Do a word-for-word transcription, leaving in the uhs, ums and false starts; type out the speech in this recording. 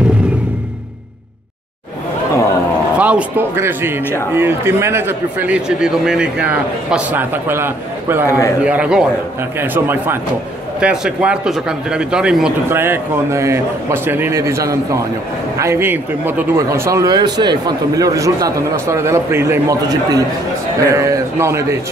Oh. Fausto Gresini, Ciao. Il team manager più felice di domenica passata, quella, quella di Aragona, perché insomma hai fatto terzo e quarto giocandoti la vittoria in Moto tre con eh, Bastianini e Di Giannantonio, hai vinto in Moto due con San Luis e hai fatto il miglior risultato nella storia dell'Aprilia in MotoGP, eh, nono e decimo.